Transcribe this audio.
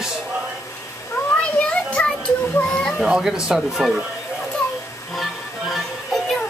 I want you to do it. Here, I'll get it started for you. Okay.